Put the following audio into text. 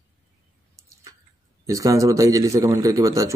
इसका आंसर बताइए जल्दी से कमेंट करके बता।